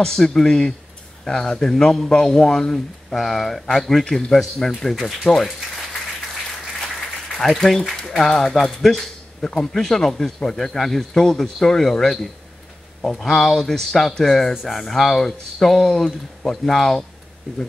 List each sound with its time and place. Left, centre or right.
0.0 s a man's voice: centre
7.3 s a man's voice: centre
14.5 s a man's voice: centre